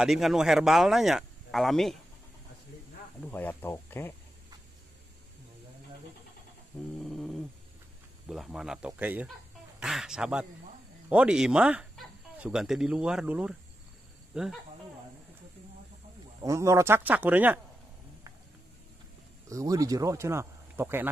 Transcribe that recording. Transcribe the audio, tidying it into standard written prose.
Adin kan nu herbal nanya alami. Aduh, aya toke. Belah mana toke ya? Tah, sahabat. Oh, di imah. Sugan teh di luar, dulur. Eh. Moro cak-cak nya. Eueuh, di jero cenah. Tokena.